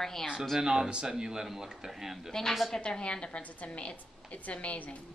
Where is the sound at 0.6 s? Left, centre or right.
Centre.